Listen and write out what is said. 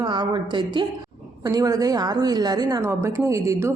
ಆಗ್ಬಿಡ್ತೈತಿ. ಮನೆಯೊಳಗೆ ಯಾರೂ ಇಲ್ಲ ರೀ, ನಾನು ಒಬ್ಬಾಕಿನೇ ಇದ್ದಿದ್ದು.